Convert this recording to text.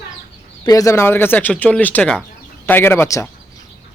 পেয়ে যাবেন আমাদের কাছে 140 টাকা টাইগারের বাচ্চা।